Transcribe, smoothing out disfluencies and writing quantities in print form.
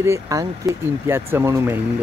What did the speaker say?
Anche in Piazza Monumento.